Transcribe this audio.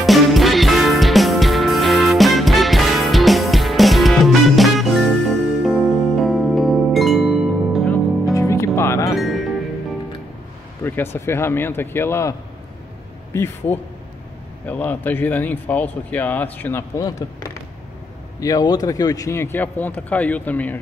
Eu tive que parar porque essa ferramenta aqui ela pifou, ela tá girando em falso aqui a haste na ponta, e a outra que eu tinha aqui a ponta caiu também.